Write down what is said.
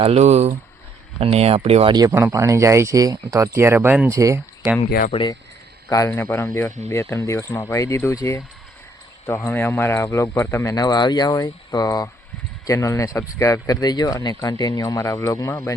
ચાલુ અને આપણી વાડીએ પણ પાણી જાય છે. તો અત્યારે બંધ છે, કેમ કે આપણે કાલને પરમ દિવસ 2-3 દિવસમાં પાઈ દીધું છે. તો હવે અમારા વ્લોગ પર તમે નવા આવ્યા હોય તો ચેનલને સબસ્ક્રાઈબ કરી દેજો અને કન્ટિન્યુ અમારા વ્લોગમાં.